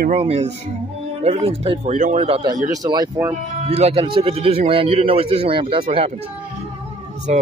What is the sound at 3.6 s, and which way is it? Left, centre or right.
Speech, right.